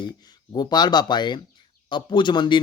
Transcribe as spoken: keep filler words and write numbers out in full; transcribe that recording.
ગોપાલ બાપાએ અપૂજ મંદિર.